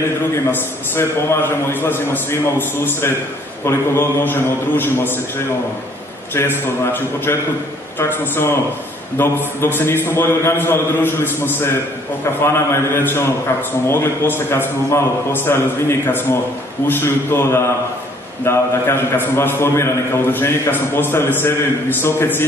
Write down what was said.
Drugima sve pomažemo, izlazimo svima u susret, koliko god možemo, družimo se često, znači u početku čak smo se ono, dok se nismo bolje organizovali, družili smo se po kafanama ili već ono kako smo mogli, posle kad smo malo postajali ozbiljniji, kad smo ušli u to da kažem, kad smo baš formirani kao udruženje, kad smo postavili sebi visoke ciljeve.